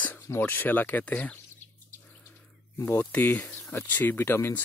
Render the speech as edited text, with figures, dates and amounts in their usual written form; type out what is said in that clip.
मोरशेला कहते हैं। बहुत ही अच्छी विटामिन।